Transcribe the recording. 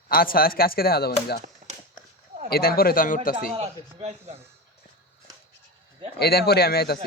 আচ্ছা, আজকে আজকে দেখা যাবো নি, যা। এই দিন পরে তো আমি উঠতাছি, এই দিন পরে আমি আইতাছি।